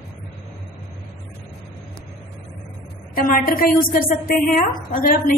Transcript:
टमाटर का यूज कर सकते हैं आप, अगर आप नहीं।